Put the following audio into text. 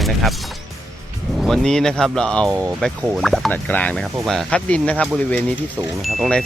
นะครับ วันนี้นะครับเราเอาแบ็คโฮนะครับขนาดกลางนะครับพวกมาคัดดินนะครับบริเวณนี้ที่สูงนะครับตรงไหน